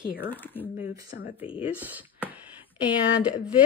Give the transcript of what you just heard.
Here, let me move some of these. And